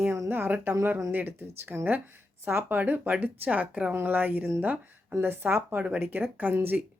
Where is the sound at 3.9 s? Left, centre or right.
Right.